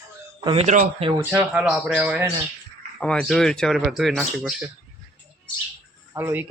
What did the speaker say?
તો મિત્રો, એવું છે. હાલો, આપણે હવે હે ને અમારે ધોઈ છે, હવે ધોઈ નાખવી પડશે. હાલો. એ.